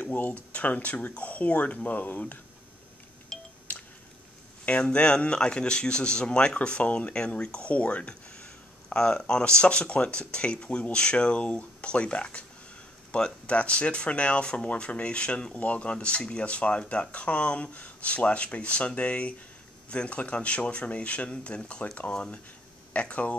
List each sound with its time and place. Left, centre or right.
0.0 s speech: left
3.3 s music: centre
3.7 s telephone dialing: left
4.6 s speech: left